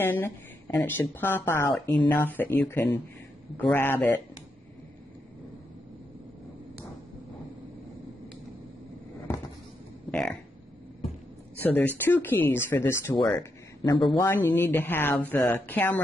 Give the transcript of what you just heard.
And it should pop out enough that you can grab it. There. So there's two keys for this to work. Number one, you need to have the camera.